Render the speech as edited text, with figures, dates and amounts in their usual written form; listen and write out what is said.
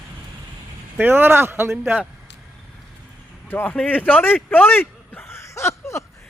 തീർന്നടാ നിന്റെ. Tony, Tony, Tony.